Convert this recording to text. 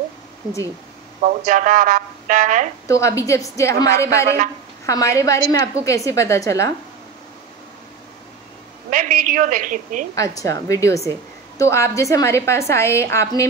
जी। बहुत ज़्यादा आराम मिला है। तो अभी जब हमारे बारे में आपको कैसे पता चला? मैं वीडियो देखी थी। अच्छा, वीडियो से। तो आप जैसे हमारे पास आए, आपने।